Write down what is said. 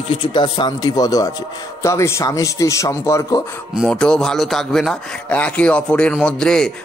কিছুটা শান্তিপদ আছে। তবে স্বামী স্ত্রীর সম্পর্ক মোটেও ভালো থাকবে না। একে অপরের মধ্যে।